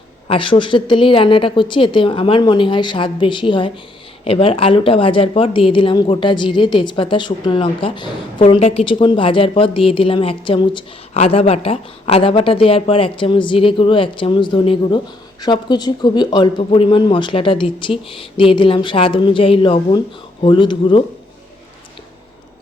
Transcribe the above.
আর সর্ষের তেলেই রান্নাটা করছি, এতে আমার মনে হয় স্বাদ বেশি হয়। এবার আলুটা ভাজার পর দিয়ে দিলাম গোটা জিরে, তেজপাতা, শুকনো লঙ্কা। ফোড়নটা কিছুক্ষণ ভাজার পর দিয়ে দিলাম 1 চামচ আদা বাটা। আদা বাটা দেওয়ার পর 1 চামচ জিরে গুঁড়ো, 1 চামচ ধনে গুঁড়ো, সব কিছুই খুবই অল্প পরিমাণ মশলাটা দিচ্ছি। দিয়ে দিলাম স্বাদ অনুযায়ী লবণ, হলুদ গুঁড়ো।